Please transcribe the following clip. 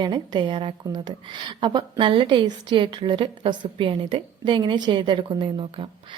തയ്യാറാക്കുന്നത്. അപ്പോൾ നല്ല ടേസ്റ്റി ആയിട്ടുള്ളൊരു റെസിപ്പിയാണിത്. ഇതെങ്ങനെ ചെയ്തെടുക്കുന്നതെന്ന് നോക്കാം.